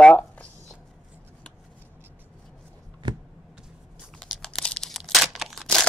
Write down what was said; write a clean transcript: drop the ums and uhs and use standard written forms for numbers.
Sox.